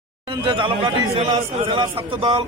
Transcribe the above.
যে ঝালকাঠি জেলা ছাত্র দল।